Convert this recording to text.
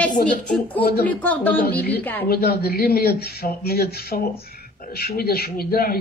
Tu coupes le cordon ombilical. Walaɣ d lli mi ad teffeɣ cwiya cwiya.